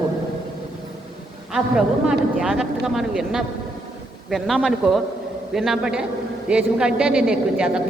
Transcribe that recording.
ఆ ప్రభు మాట జాగ్రత్తగా మనం విన్నామనుకో, విన్నామంటే దేశం కంటే నేను ఎక్కువ చేస్తాను.